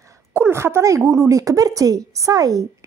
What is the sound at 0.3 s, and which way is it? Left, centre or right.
A woman's voice, right.